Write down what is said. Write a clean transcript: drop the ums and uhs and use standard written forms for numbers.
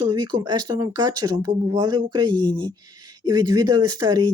Чоловіком Ештоном Катчером побували в Україні і відвідали Старий.